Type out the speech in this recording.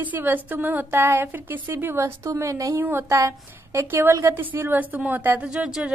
किसी वस्तु में होता है या फिर किसी भी वस्तु में नहीं होता है, या केवल गतिशील वस्तु में होता है। तो जो